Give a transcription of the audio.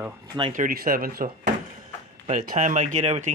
It's 9:37, so by the time I get everything